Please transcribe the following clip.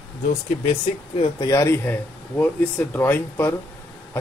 जो उसकी बेसिक तैयारी है वो इस ड्राइंग पर।